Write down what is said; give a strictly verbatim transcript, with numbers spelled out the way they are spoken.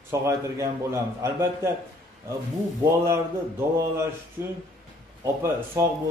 Sog'aytirgan bo'lamiz. Albatta, bu bolalarni davolash uchun opa sog'.